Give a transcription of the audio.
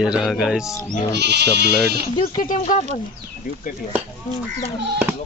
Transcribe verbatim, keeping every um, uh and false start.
ये रहा गाइस ये उसका ब्लड। ड्यूक के टीम कहाँ पर? ड्यूक के टीम।